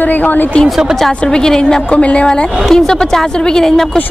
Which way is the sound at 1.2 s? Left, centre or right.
Centre.